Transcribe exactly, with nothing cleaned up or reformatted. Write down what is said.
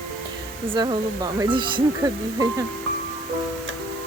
За голубами дівчинка бігає.